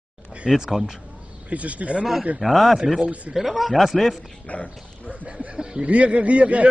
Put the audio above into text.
Jetzt kommt's. Ja, es läuft. Ja, es läuft. Riere, riere.